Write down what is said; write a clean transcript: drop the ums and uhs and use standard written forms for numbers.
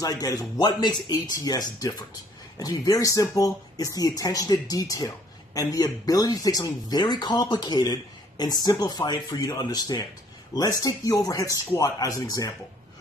I get is, what makes ATS different? And to be very simple, it's the attention to detail and the ability to take something very complicated and simplify it for you to understand. Let's take the overhead squat as an example.